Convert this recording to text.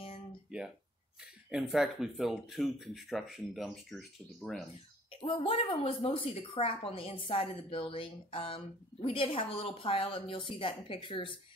Yeah. In fact, we filled two construction dumpsters to the brim. Well, one of them was mostly the crap on the inside of the building. We did have a little pile, and you'll see that in pictures.